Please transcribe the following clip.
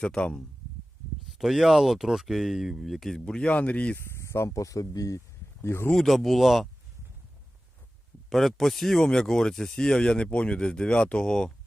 Там стояло, трошки і якийсь бур'ян ріс сам по собі, і груда була. Перед посівом, як говориться, сіяв, я не пам'ятаю, десь 9.